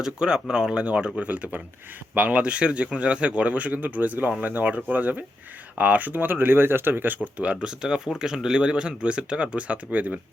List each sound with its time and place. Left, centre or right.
0.0 s speech: centre; by 7.2 s right
7.3 s speech: centre